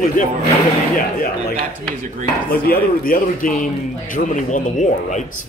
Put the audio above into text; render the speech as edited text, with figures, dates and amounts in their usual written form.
Different, right? I mean, yeah. Like that to me is a great. Like the other game, Germany won the war, right?